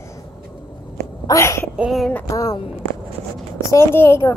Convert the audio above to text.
In San Diego.